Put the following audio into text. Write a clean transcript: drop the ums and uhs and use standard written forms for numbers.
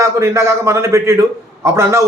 నిన్న కాక మనల్ని పెట్టిండు. అప్పుడు అన్న.